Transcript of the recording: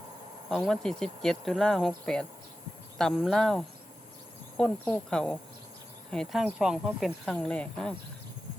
ของวันที่ 17 ตุลา 68 ตำลาวคนภูเขา ให้ทางช่องเฮาเป็นครั้งแรกเนาะค่ะ